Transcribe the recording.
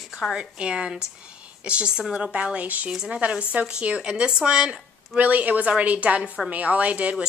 Cart, and it's just some little ballet shoes, and I thought it was so cute. And this one, really, it was already done for me. All I did was